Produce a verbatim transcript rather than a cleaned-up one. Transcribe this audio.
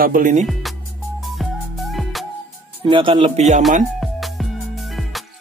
Kabel ini. Ini akan lebih aman.